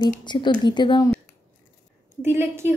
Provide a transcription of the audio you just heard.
দিচ্ছে তো দিতে দাও, দিলে কি।